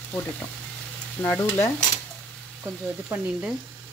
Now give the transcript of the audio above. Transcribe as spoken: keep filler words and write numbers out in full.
போட்டுட்டோம். நடுவில் கொஞ்சம் இது பண்ணிட்டு.